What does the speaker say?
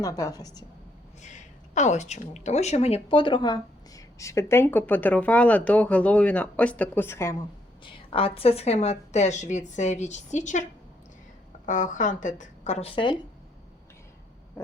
На Белфасті? А ось чому. Тому що мені подруга швиденько подарувала до Геловіна ось таку схему. А це схема теж від The Witch Stitcher, Haunted Carousel.